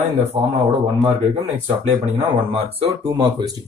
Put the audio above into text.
இந்த ஃபார்முலாவோட 1 மார்க் இருக்கும். Next apply பண்ணீங்கன்னா 1 mark. So 2 mark question.